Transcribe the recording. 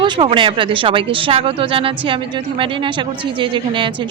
ভবনে আপনাদের সবাইকে স্বাগত জানাচ্ছি। আমি জ্যোতি মারিন। আশা করছি যে যেখানে আছেন।